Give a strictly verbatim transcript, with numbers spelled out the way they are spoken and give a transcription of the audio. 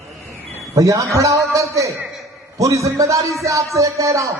मैं यहां खड़ा होकर के पूरी जिम्मेदारी से आपसे ये कह रहा हूं।